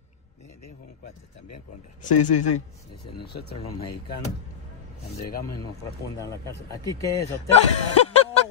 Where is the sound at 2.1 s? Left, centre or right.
Left.